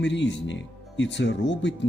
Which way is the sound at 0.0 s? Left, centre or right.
Left.